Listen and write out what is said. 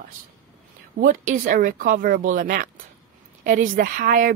What is a recoverable amount? It is the higher